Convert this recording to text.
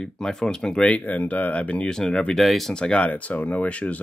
My phone's been great, and I've been using it every day since I got it, so no issues.